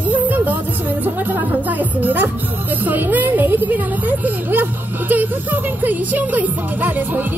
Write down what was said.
현금 넣어주시면 정말 정말 감사하겠습니다. 네, 저희는 레이드비라는 댄스팀이고요. 이쪽에 카카오뱅크 이시온도 있습니다. 네, 저희.